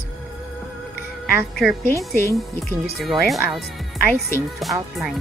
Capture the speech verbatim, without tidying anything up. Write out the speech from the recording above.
After painting, you can use the royal icing to outline.